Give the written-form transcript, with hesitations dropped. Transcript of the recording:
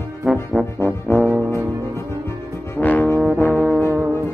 (no speech)